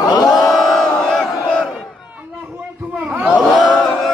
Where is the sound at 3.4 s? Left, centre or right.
Centre.